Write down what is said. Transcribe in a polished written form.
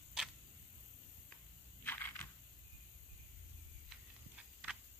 (no speech)